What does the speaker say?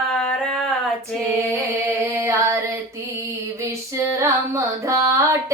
છે. આરતી વિશ્રામ ઘાટ.